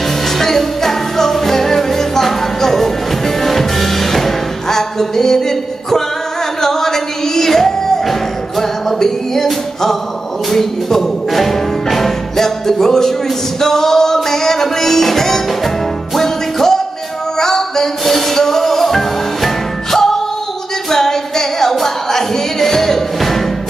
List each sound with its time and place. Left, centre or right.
0.4 s music: centre